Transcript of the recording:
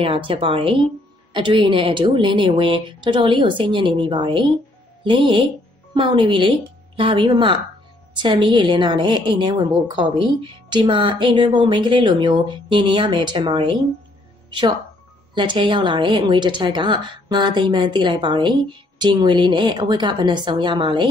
တာဖြစ်ပါတယ်။အတွေ့နဲ့အတူလင်းနေဝင်းတော်တော်လေးကိုစိတ်ညစ်နေမိပါတယ်။လင်းရေမှောင်နေပြီလေလာပြီမမခြံမီးတွေလင်းတာနဲ့အိမ်ထဲဝင်ဖို့ခေါ်ပြီးဒီမှာအိမ်တွင်းပုံမိန်းကလေးလိုမျိုးညင်နေရမယ်ထင်ပါတယ်။ရှော့လက်ထဲရောက်လာတဲ့ငွေတစ်ထက်က5သိန်းမှန်းသိလိုက်ပါတယ်။ဒီငွေလေးနဲ့အဝတ်ကဘယ်နှစုံရမှာလဲ။